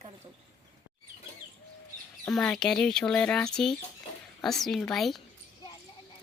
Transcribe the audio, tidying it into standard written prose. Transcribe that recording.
અમારા કેરી છોલેરા છે અશ્વિનભાઈ.